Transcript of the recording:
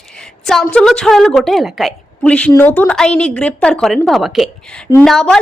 চাঞ্চল্য ছড়ালো গোটা এলাকায়। পুলিশ নতুন আইনে গ্রেপ্তার করেন বাবাকে। নাবালিকা।